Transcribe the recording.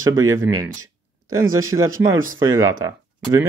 Żeby je wymienić. Ten zasilacz ma już swoje lata.